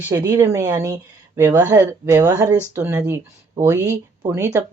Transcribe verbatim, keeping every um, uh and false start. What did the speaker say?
శరీరమే అని వ్యవహ వ్యవహరిస్తున్నది. ఓయి పునీత.